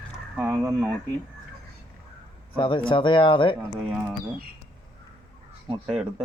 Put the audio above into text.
പാകം നോക്കി. ചതയാതെ. ചതയാതെ മുട്ടയെടുത്ത്.